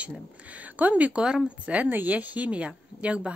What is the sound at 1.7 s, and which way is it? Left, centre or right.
Speech, right.